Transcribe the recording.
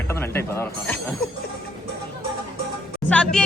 പെട്ടെന്ന് മെൽറ്റായി. അതാ പ്രശ്നം. സദ്യ.